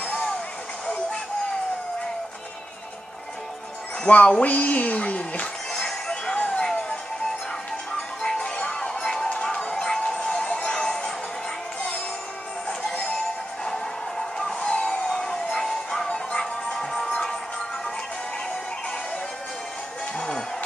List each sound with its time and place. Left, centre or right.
0.0 s a sound: centre
4.0 s speech: left
5.7 s music: centre
8.2 s music: centre
12.6 s music: centre
14.4 s music: centre
14.8 s a sound: centre
15.5 s music: centre
20.2 s music: centre